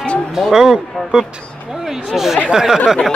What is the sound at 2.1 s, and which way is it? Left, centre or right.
Speech, centre.